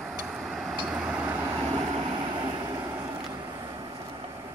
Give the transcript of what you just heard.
(no speech)